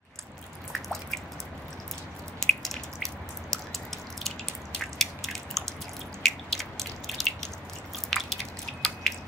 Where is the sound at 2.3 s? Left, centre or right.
Centre.